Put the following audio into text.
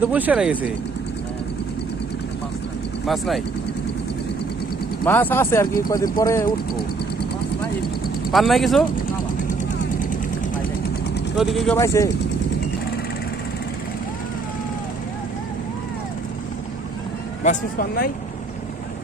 তো পরিষ্কার হয়ে গেছে। মাছ নাই, মাছ আছে আর কি, কয়দিন পরে উঠবো। পান নাই কিছু? ওদিকে কেউ পাইছে? মাছ পান নাই?